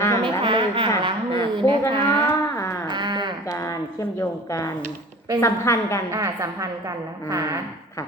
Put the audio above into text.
ใช่ไหมคะ ล้างมือค่ะ ล้างมือ คู่กัน นะคะ เนาะคู่กันเชื่อมโยงกัน เป็น สัมพันธ์กัน สัมพันธ์กันนะคะ ค่ะ